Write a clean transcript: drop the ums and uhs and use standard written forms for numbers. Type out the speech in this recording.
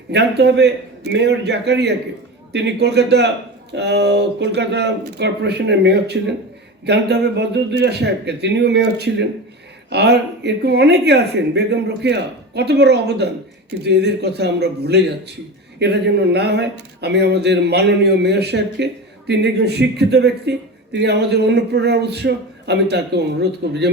জানতে হবে মেয়র জাকারিয়াকে, তিনি কলকাতা কর্পোরেশনের মেয়র ছিলেন। জানতে হবে বদরুদ্দোজা সাহেবকে, তিনিও মেয়র ছিলেন। আর এরকম অনেকে আছেন, বেগম রোকেয়া, কত বড় অবদান, কিন্তু এদের কথা আমরা ভুলে যাচ্ছি। এটা যেন না হয়, আমি আমাদের মাননীয় মেয়র সাহেবকে, তিনি একজন শিক্ষিত ব্যক্তি, তিনি আমাদের অনুপ্রেরণার উৎস, আমি তাকে অনুরোধ করব যে।